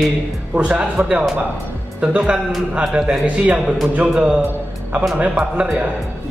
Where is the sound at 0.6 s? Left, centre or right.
Right.